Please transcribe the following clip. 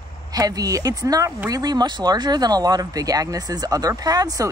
Heavy. It's not really much larger than a lot of Big Agnes's other pads, so